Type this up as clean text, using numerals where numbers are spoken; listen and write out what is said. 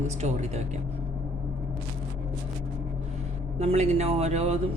Store ചെയ്ത് വയ്ക്കാം. നമ്മളിങ്ങനെ ഓരോതും.